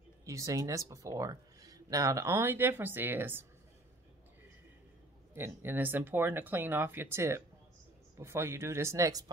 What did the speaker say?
You've seen this before. Now, the only difference is, and it's important to clean off your tip before you do this next